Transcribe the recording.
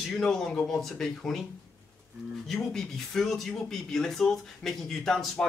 You no longer want to bake honey. You will be befooled, you will be belittled, making you dance.